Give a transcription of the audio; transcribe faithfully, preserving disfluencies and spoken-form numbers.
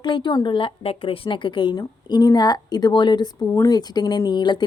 Chocolate കൊണ്ടുള്ള ഡെക്കറേഷനൊക്കെ കഴിഞ്ഞു. ഇനി ഇതുപോലെ ഒരു സ്പൂൺ വെച്ചിട്ട് ഇങ്ങനെ നീളത്തിൽ.